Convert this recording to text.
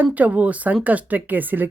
ಪ್ರಪಂಚವು ಸಂಕಷ್ಟಕ್ಕೆ ಸಿಲುಕಿ.